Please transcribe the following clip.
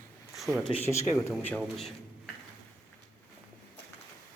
Kurwa, coś ciężkiego to musiało być.